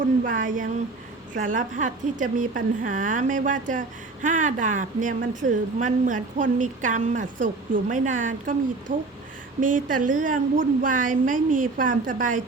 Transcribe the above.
นวายยังสารพัดที่จะมีปัญหาไม่ว่าจะห้าดาบเนี่ยมันสื่อมันเหมือนคนมีกรรมอะสุขอยู่ไม่นานก็มีทุกข์มีแต่เรื่องวุ่นวายไม่มีความสบาย